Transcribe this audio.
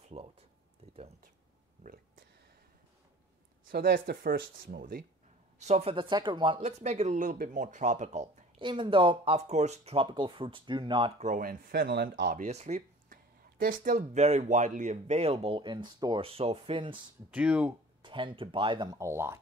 Float. They don't really. So there's the first smoothie. So for the second one, let's make it a little bit more tropical. Even though, of course, tropical fruits do not grow in Finland, obviously, they're still very widely available in stores, so Finns do tend to buy them a lot.